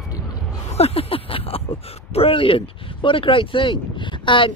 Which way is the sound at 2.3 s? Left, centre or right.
Left.